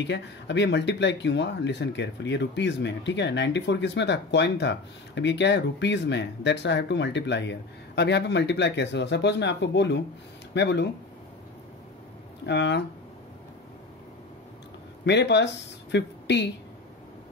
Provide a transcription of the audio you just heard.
ठीक है, अब ये मल्टीप्लाई क्यों हुआ, लिसन केयरफुल, ये रुपीज़ में है, ठीक है। 94 किस में था, कॉइन था, अब ये क्या है, रुपीज़ में है, that's I have to multiply here. अब यहाँ पे मल्टीप्लाई कैसे हुआ, सपोज मैं आपको बोलूँ, मेरे पास 50।